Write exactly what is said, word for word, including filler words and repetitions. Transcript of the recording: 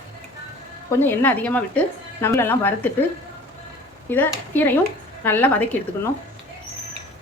கொஞ்சம் எண்ணெய் அதிகமாக விட்டு நம்மளெல்லாம் வறுத்துட்டு இதை கீரையும் நல்லா வதக்கி எடுத்துக்கணும்.